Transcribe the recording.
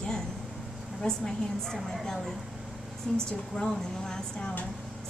Again. I rest my hands on my belly. It seems to have grown in the last hour.